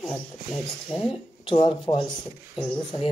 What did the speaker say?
அடுத்து next true or false. இது வந்து சரியாக.